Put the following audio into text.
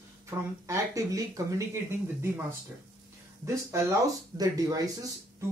from actively communicating with the master. This allows the devices to